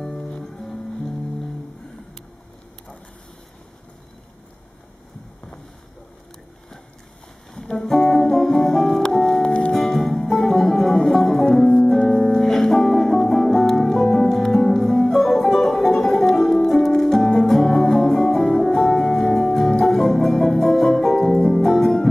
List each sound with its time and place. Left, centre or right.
0.0 s music: centre
7.5 s music: centre
9.4 s music: centre
9.8 s music: centre